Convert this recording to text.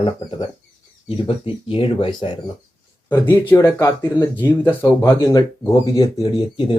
മരണപ്പെട്ടത്. 27 വയസ്സായിരുന്നു. പ്രതീക്ഷയോടെ കാത്തിരുന്ന ജീവിത സൗഭാഗ്യങ്ങൾ ഗോപികയെ തേടിയെത്തിയതിനു.